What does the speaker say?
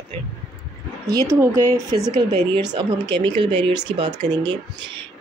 हैं। ये तो हो गए फिज़िकल बैरियर्स। अब हम केमिकल बैरियर्स की बात करेंगे।